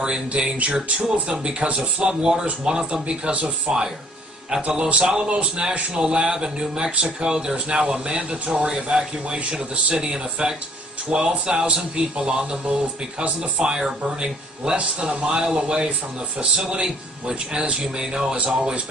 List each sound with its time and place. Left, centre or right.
0.3 s speech: right